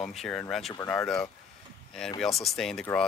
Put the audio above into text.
Here in Rancho Bernardo, and we also stay in the garage.